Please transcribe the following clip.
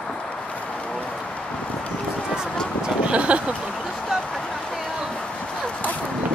스톱 가지 마세요.